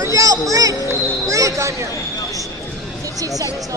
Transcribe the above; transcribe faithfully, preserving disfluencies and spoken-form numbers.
Out, break! Break! Fifteen seconds.